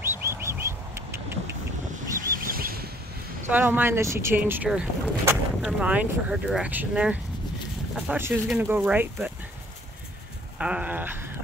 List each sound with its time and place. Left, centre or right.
0.0 s bird: centre
2.4 s a sound: right
3.4 s speech: centre
10.6 s speech: centre